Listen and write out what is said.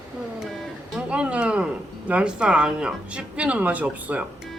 이거는 날살 아니야. 씹히는 맛이 없어요.